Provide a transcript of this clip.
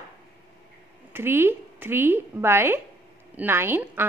3 3 by 9।